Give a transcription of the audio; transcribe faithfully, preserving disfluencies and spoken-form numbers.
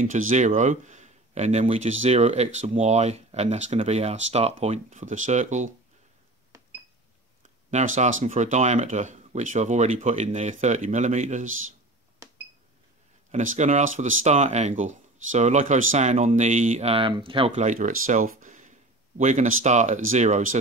To zero, and then we just zero X and Y, and that's gonna be our start point for the circle. Now it's asking for a diameter, which I've already put in there, thirty millimeters. And it's gonna ask for the start angle. So like I was saying on the um, calculator itself, we're gonna start at zero. So